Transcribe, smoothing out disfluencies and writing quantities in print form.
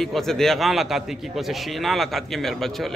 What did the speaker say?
कोसे देगा लकाती की कोसे शीना लकाती की मेरे बच्चों।